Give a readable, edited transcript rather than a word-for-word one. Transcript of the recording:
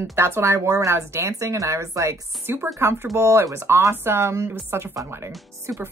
That's what I wore when I was dancing, and I was like super comfortable. It was awesome. It was such a fun wedding. Super